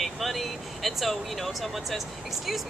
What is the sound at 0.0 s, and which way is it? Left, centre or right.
Speech, centre.